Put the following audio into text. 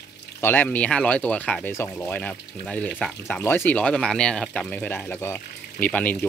ตอนแรกมี500ตัวขายไป200นะครับน่าจะเหลือ300 400ประมาณเนี้ยนะครับจำไม่ค่อยได้แล้วก็มีปลานิลอยู่